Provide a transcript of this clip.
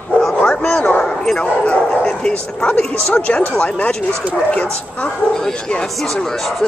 apartment, or, you know, he's so gentle. I imagine he's good with kids, huh? Oh, yeah, he's a